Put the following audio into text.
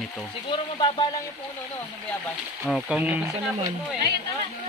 Ito. Siguro mababa lang yung puno, no, ng bayabas. Oh, kung Sinabot mo eh.